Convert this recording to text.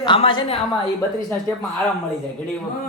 આમાં છે ને, આમાં એ 32 ના સ્ટેપમાં આરામ મળી જાય ઘડી.